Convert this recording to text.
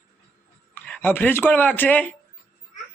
હવે ફ્રીજ કોણ વાગશે?